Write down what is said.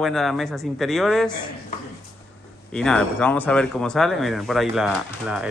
Buenas mesas interiores. Y nada, pues vamos a ver cómo sale. Miren, por ahí